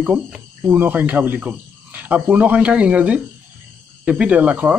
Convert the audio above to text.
ক'ম? পূৰ্ণ সংখ্যা বুলি ক'ম। আৰু পূৰ্ণ সংখ্যাক ইংৰাজী কেপিটেল আখৰ।